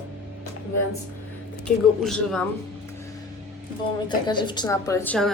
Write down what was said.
Więc takiego używam, bo mi taka dziewczyna poleciła.